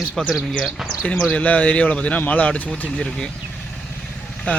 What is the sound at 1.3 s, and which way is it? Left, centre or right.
A man's voice, left.